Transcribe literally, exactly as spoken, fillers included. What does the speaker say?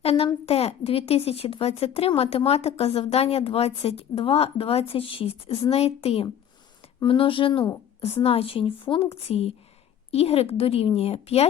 Н М Т дві тисячі двадцять три, математика, завдання двадцять два двадцять шість. Знайти множину значень функції y дорівнює п'ять.